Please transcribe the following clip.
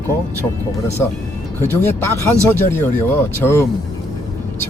좋고. 그래서 그 중에 딱 한 소절이 어려워. 저음.